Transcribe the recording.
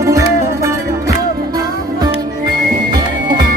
(no speech)